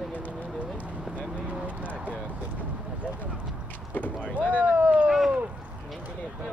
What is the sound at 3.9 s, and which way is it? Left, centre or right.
Vehicle, left.